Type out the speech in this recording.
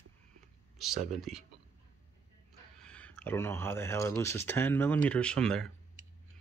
70. I don't know how the hell it loses 10 millimeters from there.